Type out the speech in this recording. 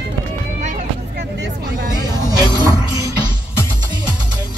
My husband's got this one.